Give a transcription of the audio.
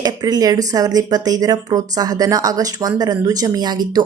April 2025ರ ಪ್ರೋತ್ಸಾಹಧನ August 1ರಂದು ಜಮೆಯಾಗಿತ್ತು.